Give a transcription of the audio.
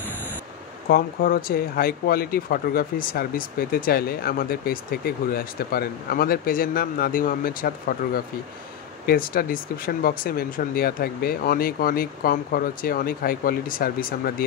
কম খরচে high quality photography service পেতে চাইলে আমাদের পেজ থেকে ঘুরে আসতে পারেন। আমাদের পেজের নাম নাদিম আহমেদ সাদ ফটোগ্রাফি। পেজটা ডিসক্রিপশন বক্সে মেনশন দেওয়া থাকবে। অনেক অনেক কম খরচে অনেক high quality service আমরা দিয়ে।